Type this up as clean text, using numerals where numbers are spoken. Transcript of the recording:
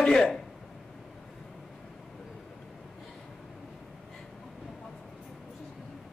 है।